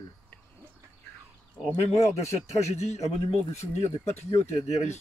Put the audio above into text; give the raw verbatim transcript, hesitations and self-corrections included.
En mémoire de cette tragédie, un monument du souvenir des patriotes et des